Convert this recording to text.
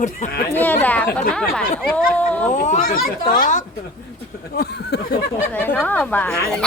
แง่ดากก็น่าบาดโอ้ โอ้ยตก อะไรเนาะบาด